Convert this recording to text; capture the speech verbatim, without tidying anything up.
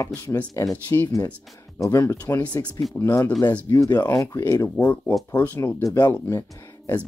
Accomplishments and achievements, November twenty-sixth people nonetheless view their own creative work or personal development as